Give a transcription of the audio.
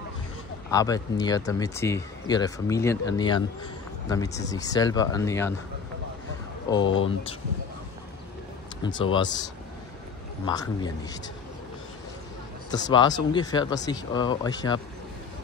Arbeiten ja, damit sie ihre Familien ernähren, damit sie sich selber ernähren und sowas machen wir nicht. Das war es ungefähr, was ich euch habe.